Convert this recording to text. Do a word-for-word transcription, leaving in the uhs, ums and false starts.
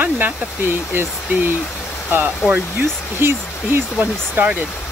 McAfee is the, uh, or used, he's, he's the one who started.